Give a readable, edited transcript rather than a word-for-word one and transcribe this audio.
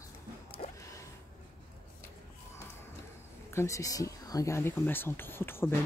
Comme ceci. Regardez comme elles sont trop trop belles.